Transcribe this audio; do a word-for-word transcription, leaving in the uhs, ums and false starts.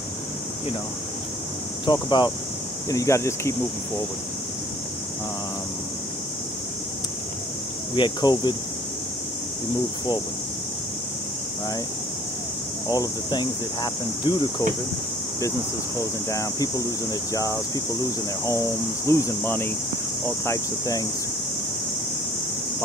You know, talk about, you know, you gotta just keep moving forward. Um, we had COVID, we moved forward, right? All of the things that happened due to COVID, businesses closing down, people losing their jobs, people losing their homes, losing money, all types of things.